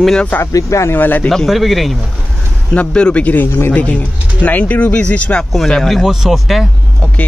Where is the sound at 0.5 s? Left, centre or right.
Left.